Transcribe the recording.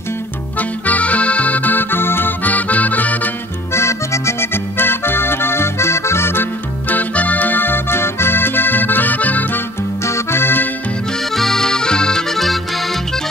(no speech)